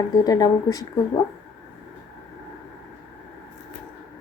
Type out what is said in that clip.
দুইটা double crochet করব।